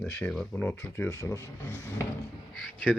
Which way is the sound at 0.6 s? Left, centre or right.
Left.